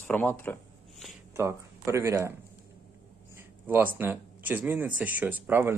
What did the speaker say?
Трансформатори. Так, перевіряємо. Власне, чи зміниться щось, правильно?